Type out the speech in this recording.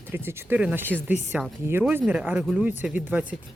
34 на 60 її розміри, а регулюється від 20.